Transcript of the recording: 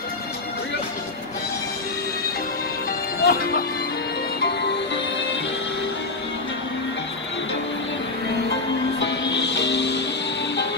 Here we go.